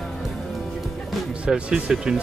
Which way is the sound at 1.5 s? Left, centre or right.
Right.